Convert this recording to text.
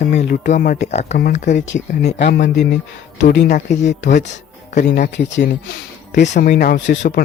સમયે લૂંટવા માટે આક્રમણ કરે છે અને આ મંદિરને તોડી નાખે છે, ધ્વસ્ત કરી નાખે છે અને તે સમયના અવશેષો પણ.